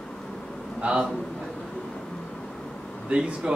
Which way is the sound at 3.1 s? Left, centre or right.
Centre.